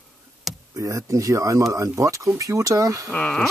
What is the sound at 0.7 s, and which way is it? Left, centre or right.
Speech, right.